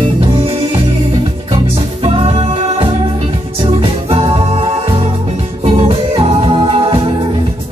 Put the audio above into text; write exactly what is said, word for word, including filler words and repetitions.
We've come too far to give up who we are.